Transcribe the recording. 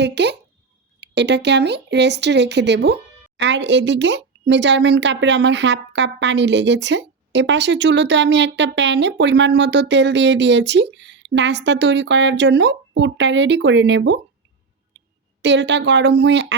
ঢেকে এটাকে আমি রেস্টে রেখে দেব। আর এদিকে মেজারমেন্ট কাপের আমার হাফ কাপ পানি লেগেছে। এপাশে চুলোতে আমি একটা প্যানে পরিমাণ মতো তেল দিয়ে দিয়েছি। নাস্তা তৈরি করার জন্য পুরটা রেডি করে নেব। তেলটা গরম হয়ে